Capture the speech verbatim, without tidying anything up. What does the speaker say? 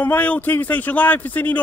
My own T V station live in Sydney.